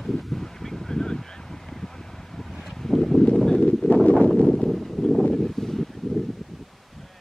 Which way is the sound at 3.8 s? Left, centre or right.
Left.